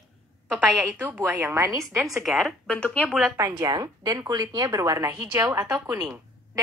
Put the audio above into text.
Pepaya itu buah yang manis dan segar, bentuknya bulat panjang, dan kulitnya berwarna hijau atau kuning.